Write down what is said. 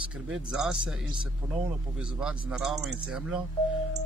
Skrbeti zase in se ponovno povezovati z naravo in zemljo.